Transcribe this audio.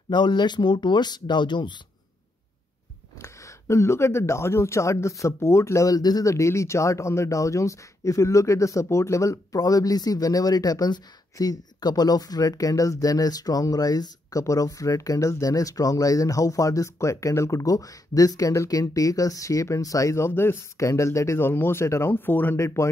Now let's move towards Dow Jones. Now look at the Dow Jones chart, the support level. This is the daily chart on the Dow Jones. If you look at the support level, probably see whenever it happens, see couple of red candles, then a strong rise, couple of red candles, then a strong rise. And how far this candle could go? This candle can take a shape and size of this candle that is almost at around 400 points.